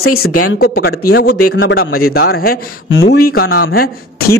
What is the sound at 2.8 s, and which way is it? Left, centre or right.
Speech, left.